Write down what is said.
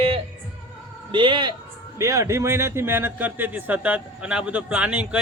2-2.5 મહિનાથી મહેનત કરતી હતી સતત અને આ બધું પ્લાનિંગ.